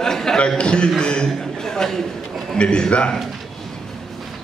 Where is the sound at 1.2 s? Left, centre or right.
Centre.